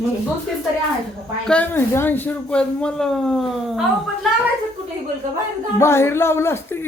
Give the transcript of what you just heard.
मग दोन तीन तरी आणायचे का पाय? काय माहिती, 80 रुपयात मला. अहो, पण लावायचं कुठेही बोल का बाहेर? बाहेर लावलं असतं.